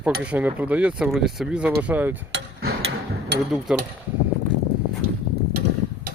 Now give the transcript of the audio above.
Поки що не продається, вроде собі залишають редуктор.